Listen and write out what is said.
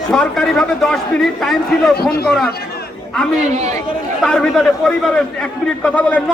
সরকারিভাবে 10 minute time ছিল phone করার, আমি তার ভিতরে পরিবারের 1 মিনিট কথা বলে।